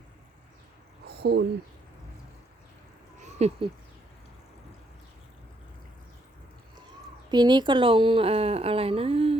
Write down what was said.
คูณ ปีนี้ก็ลงอะไรนะ